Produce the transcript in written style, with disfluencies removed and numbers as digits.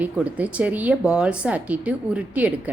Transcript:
കൊടുത്ത് ചെറിയ ബോൾസ് ആക്കിയിട്ട് ഉരുട്ടിയെടുക്കണം.